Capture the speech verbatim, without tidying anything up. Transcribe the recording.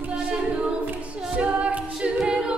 But I know for sure.